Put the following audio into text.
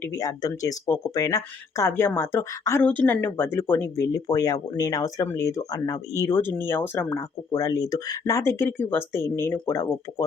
అర్థం చేసుకోకపోయినా కావ్య మాత్రం ఆ రోజు నన్ను వదులుకొని వెళ్ళిపోయావు, నేను అవసరం లేదు అన్నావు, ఈ రోజు నీ అవసరం నాకు కూడా లేదు, నా దగ్గరికి వస్తే నేను కూడా ఒప్పుకోను.